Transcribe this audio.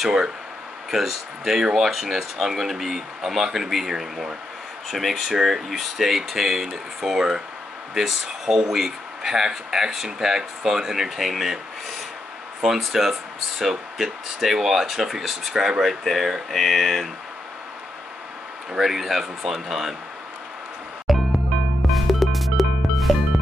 Short, because the day you're watching this, I'm not going to be here anymore. So make sure you stay tuned for this whole week, packed, action-packed, fun entertainment, fun stuff. So stay watched. Don't forget to subscribe right there, and I'm ready to have some fun time.